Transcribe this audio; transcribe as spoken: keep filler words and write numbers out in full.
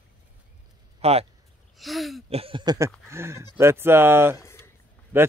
Hi. That's uh, that's.